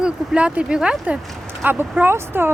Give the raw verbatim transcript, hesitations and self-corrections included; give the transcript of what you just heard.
Купляти білети або просто.